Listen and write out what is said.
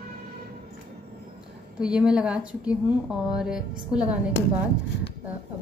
तो ये मैं लगा चुकी हूँ और इसको लगाने के बाद अब।